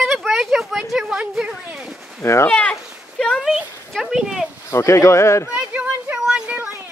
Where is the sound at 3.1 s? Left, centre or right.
Centre.